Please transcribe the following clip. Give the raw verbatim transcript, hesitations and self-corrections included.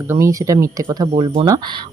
একদমই সেটা মিথ্যে কথা বলবো না।